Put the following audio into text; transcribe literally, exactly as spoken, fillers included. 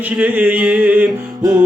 Bekleyim.